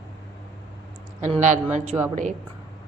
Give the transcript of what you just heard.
અને લાલ મરચું આપણે એક.